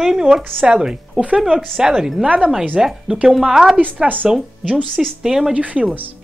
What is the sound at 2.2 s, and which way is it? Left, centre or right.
Speech, right.